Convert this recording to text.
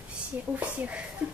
У всех.